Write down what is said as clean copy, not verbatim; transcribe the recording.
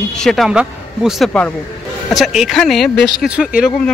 সেটা আমরা বুঝতে পারবো। আচ্ছা, এখানে বেশ কিছু এরকম।